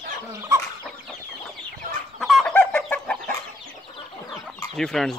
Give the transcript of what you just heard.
जी friends.